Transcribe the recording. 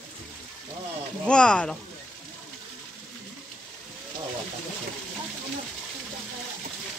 Voilà.